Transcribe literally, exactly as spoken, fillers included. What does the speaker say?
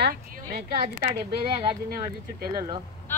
میں کہا اج تہاڈے ابے دا ہیگا، جنے مرضی جھوٹے لے لو۔